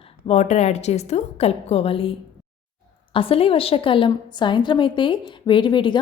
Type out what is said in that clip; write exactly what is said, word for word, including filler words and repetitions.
Water add చేస్తూ కలుపుకోవాలి. అసలే వర్షాకాలం, సాయంత్రం అయితే వేడివేడిగా.